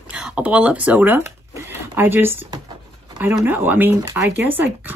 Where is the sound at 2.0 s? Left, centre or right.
Centre.